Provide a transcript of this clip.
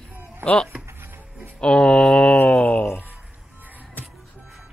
あ、おー。